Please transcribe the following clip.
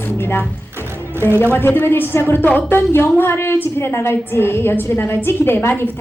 네, 영화 데드맨을 시작으로 또 어떤 영화를 집필해 나갈지 연출해 나갈지 기대 많이 부탁드립니다.